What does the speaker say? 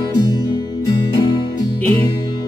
E.